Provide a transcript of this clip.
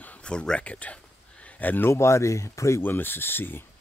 For record. And nobody played with Mr. C.